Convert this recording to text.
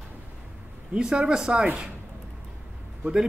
Em server-side, quando ele